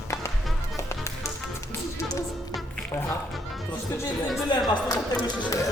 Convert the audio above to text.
Ty więcej wylewasz, to dlatego się.